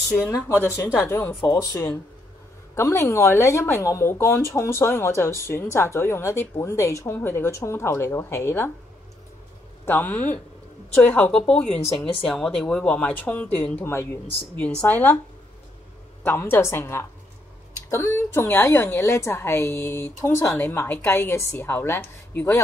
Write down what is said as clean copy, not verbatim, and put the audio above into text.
蒜咧，我就選擇咗用火蒜。咁另外咧，因為我冇乾葱，所以我就選擇咗用一啲本地葱，佢哋嘅葱頭嚟到起啦。咁最後個煲完成嘅時候，我哋會鑊埋葱段同埋芫茜啦，咁就成啦。咁仲有一樣嘢咧，就係通常你買雞嘅時候咧，如果有